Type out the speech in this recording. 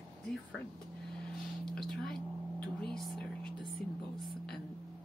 Different. I tried to research the symbols and